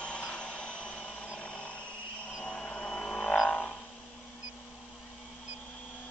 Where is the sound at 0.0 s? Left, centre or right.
Left.